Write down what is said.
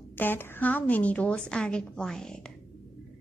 that how many rows are required.